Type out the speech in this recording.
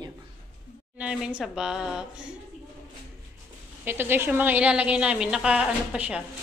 Namin sa box. Ito guys yung mga ilalagay namin. Naka ano pa siya.